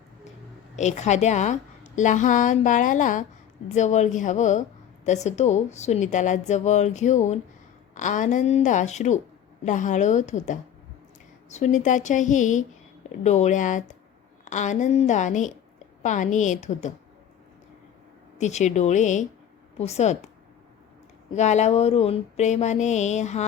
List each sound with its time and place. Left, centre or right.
0.8 s a woman's voice: left
18.3 s a woman's voice: left
21.3 s a woman's voice: left